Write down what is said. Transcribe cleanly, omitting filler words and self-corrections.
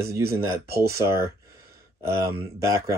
Using that pulsar background.